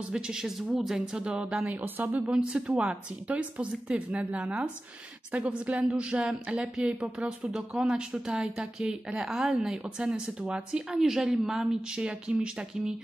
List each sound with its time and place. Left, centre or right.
0.1 s a woman's voice: centre